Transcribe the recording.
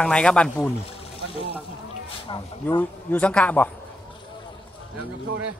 ทางไหนครับบ้านปูนนี่ อยู่สังขะบ่